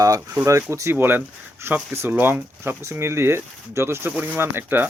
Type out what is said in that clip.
শোল্ডারের কুচি বলেন, সব কিছু লং, সব কিছু মিলিয়ে যথেষ্ট পরিমাণ একটা।